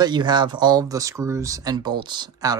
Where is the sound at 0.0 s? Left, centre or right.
Centre.